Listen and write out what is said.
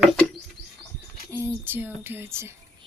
এই যে উঠে গেছে।